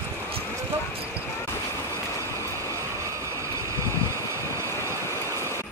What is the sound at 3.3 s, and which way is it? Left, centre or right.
Vehicle, right.